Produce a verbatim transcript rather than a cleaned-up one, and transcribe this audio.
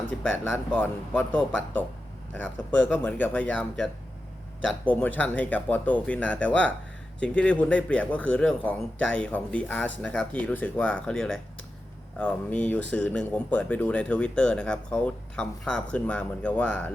สิบแปด ล้านปอนด์ปอร์โต้ปัดตกนะครับสเปอร์ก็เหมือนกับพยายามจะ จัดโปรโมชั่นให้กับปอร์โต้พิจารณาแต่ว่าสิ่งที่ลิเวอร์พูลได้เปรียบก็คือเรื่องของใจของดีอาร์สนะครับที่รู้สึกว่าเขาเรียกอะไร มีอยู่สื่อหนึ่งผมเปิดไปดูในทวิตเตอร์นะครับเขาทำภาพขึ้นมาเหมือนกับว่า